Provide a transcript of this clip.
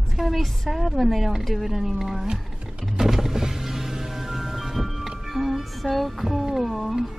It's gonna be sad when they don't do it anymore. Oh, it's so cool.